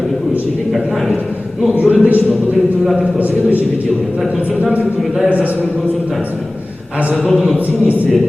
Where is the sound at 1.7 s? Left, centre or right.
Right.